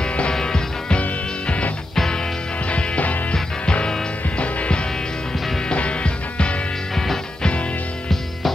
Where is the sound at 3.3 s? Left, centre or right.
Left.